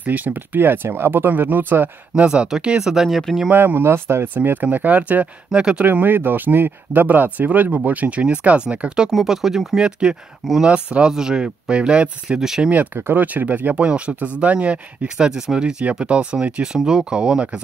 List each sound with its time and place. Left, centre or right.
0.0 s speech: right
2.1 s speech: centre
2.8 s speech: centre
3.4 s speech: right
4.3 s speech: right
5.9 s speech: right; by 9.1 s centre
9.1 s speech: centre
9.8 s speech: centre
12.4 s speech: centre
12.6 s speech: right
13.7 s speech: right
15.1 s speech: centre
16.6 s speech: centre